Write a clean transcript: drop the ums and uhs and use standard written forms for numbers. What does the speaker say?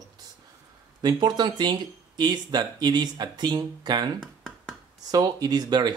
The important thing is that it is a tin can, so it is very